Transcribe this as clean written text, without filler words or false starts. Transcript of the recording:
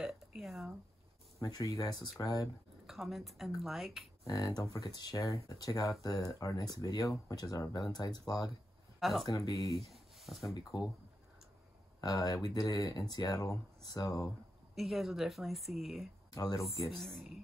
Yeah. Make sure you guys subscribe, comment, and like. And don't forget to share. Check out our next video, which is our Valentine's vlog. Oh. That's gonna be cool. We did it in Seattle, so you guys will definitely see our little gifts.